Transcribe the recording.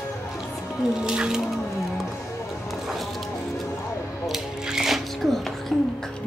Let's go.